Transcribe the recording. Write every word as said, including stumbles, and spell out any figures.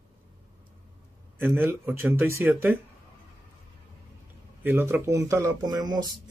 en el ochenta y siete y la otra punta la ponemos.